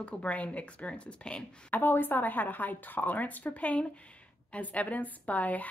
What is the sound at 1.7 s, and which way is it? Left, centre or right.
A woman's voice, left.